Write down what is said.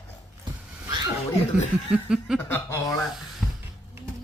ഓളെ.